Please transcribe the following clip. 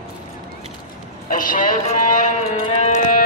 أشهد.